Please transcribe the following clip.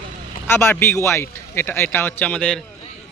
আবার big white. এটা হচ্ছে আমাদের।